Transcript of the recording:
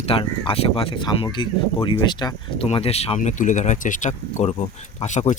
তার আশেপাশে সামগ্রিক পরিবেশটা তোমাদের সামনে তুলে ধরার চেষ্টা করব। আশা করছি।